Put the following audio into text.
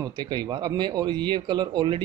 होते कई बार। अब मैं और ये कलर ऑलरेडी।